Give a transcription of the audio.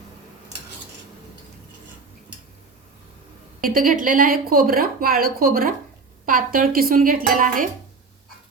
इथं घेतलेलं आहे खोबरं, वाळं खोबरं पातळ किसून घेतलेलं आहे.